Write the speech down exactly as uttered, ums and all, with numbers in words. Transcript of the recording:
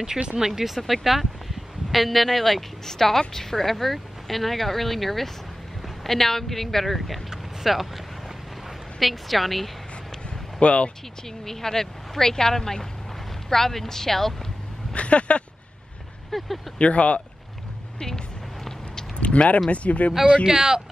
Adventures and like do stuff like that. And then I like stopped forever and I got really nervous, and now I'm getting better again. So thanks, Johnny. Well, for teaching me how to break out of my robin shell. You're hot. Thanks. Madam, you're very I work cute. out.